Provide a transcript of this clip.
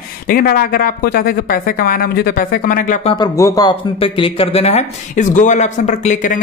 लेकिन अगर आपको चाहते हैं कि पैसे कमाना मुझे, तो पैसे कमाने के लिए आपको यहाँ पर गो का ऑप्शन पर क्लिक कर देना है। इस गो वाले ऑप्शन पर क्लिक करेंगे।